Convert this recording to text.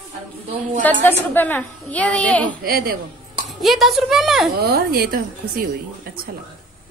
10-10 रुपए में। ये देखो, ये 10 रुपए में। और ये तो खुशी हुई, अच्छा लगा।